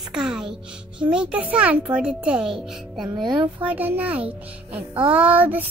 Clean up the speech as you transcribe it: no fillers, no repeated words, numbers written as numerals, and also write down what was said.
Sky. He made the sun for the day, the moon for the night, and all the